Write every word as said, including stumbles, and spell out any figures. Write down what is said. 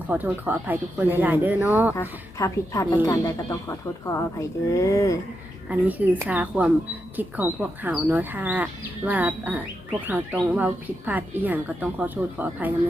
ขอโทษขออภัยทุกคนหลายๆเด้อเนาะ ถ้าถ้าผิดพลาดประการใดก็ต้องขอโทษขออภัยเด้อ อันนี้คือซาความคิดของพวกเขาเนาะถ้าว่าอ่าพวกเขาต้องเว้าผิดพลาดอีหยังก็ต้องขอโทษขออภัยนำ